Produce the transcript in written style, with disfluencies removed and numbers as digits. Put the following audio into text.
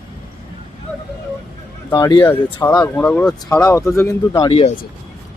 দাঁড়িয়ে আছে, ছাড়া ঘোড়াগুলো ছাড়া, অথচ কিন্তু দাঁড়িয়ে আছে।